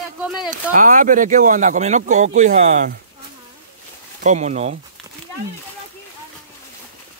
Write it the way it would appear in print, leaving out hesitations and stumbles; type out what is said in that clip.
Come de todo. Ah, pero es que vos andás comiendo coco, hija. ¿Cómo no?